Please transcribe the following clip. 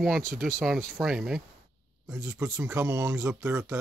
Wants a dishonest frame, eh? I just put some come-alongs up there at that